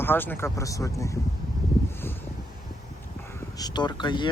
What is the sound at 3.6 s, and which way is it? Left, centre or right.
Speech, centre.